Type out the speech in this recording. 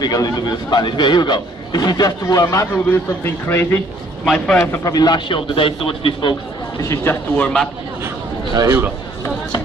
Speak a little bit of Spanish. Okay, here we go. This is just to warm up. We'll do something crazy. It's my first and probably last show of the day, so watch this, folks. This is just to warm up. Here we go.